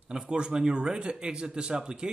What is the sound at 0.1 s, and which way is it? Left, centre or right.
A man's voice, right.